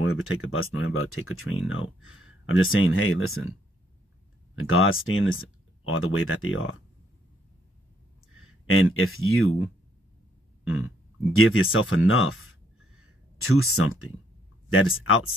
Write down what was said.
Ever take a bus, don't ever take a train. No. I'm just saying, hey, listen, God's standards are the way that they are. And if you give yourself enough to something that is outside